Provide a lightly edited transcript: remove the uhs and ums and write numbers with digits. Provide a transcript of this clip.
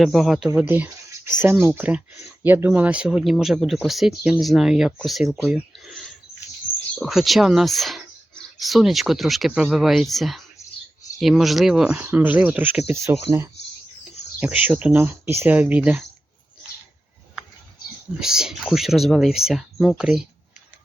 Багато води, все мокре. Я думала, сьогодні, може, буду косити, я не знаю, як косилкою. Хоча у нас сонечко трошки пробивається і, можливо, трошки підсохне, якщо то після обіду. Ось кущ розвалився, мокрий.